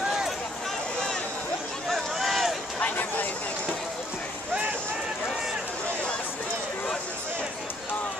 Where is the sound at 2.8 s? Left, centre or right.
Left.